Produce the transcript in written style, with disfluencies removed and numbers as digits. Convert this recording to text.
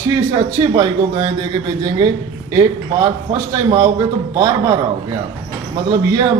अच्छी से अच्छी भाई को गाय दे के भेजेंगे। एक बार फर्स्ट टाइम आओगे तो बार बार आओगे आप, मतलब ये।